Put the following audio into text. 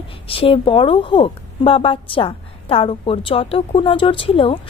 সে বড় হোক বা বাচ্চা, তার উপর যত কুনজর ছিল।